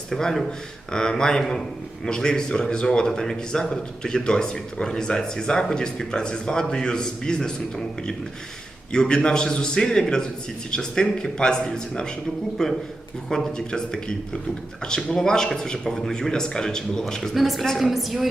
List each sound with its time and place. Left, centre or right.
0.1 s a man's voice: centre
8.9 s a man's voice: centre
17.3 s a woman's voice: centre